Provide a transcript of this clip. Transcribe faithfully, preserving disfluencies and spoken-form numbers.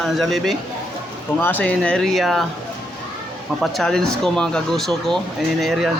Jollibee. Kung asa ini na area, mapa-challenge ko mga kaguso ko ini na area.